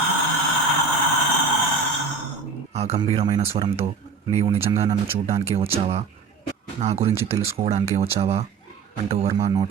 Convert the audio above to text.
ఆ గంభీరమైన స్వరంతో, నీవు నిజంగా నన్ను చూడ్డానికే వచ్చావా? నా గురించి తెలుసుకోవడానికే వచ్చావా? అంటూ వర్మ నోట్లో.